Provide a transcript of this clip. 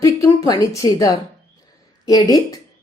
பணி செய்தார். எடித்.